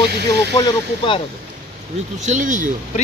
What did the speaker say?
Білого кольору попереду. Ви включили відео?